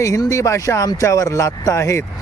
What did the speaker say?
हिंदी भाषा आमच्यावर लादत आहेत.